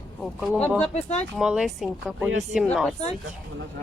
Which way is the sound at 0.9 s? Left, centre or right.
Left.